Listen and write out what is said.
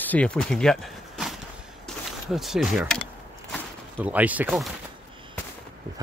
See if we can get, let's see here, little icicle. We've